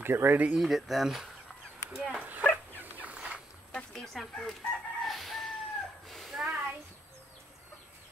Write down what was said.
Get ready to eat it then. Yeah. Let's give some food. Try.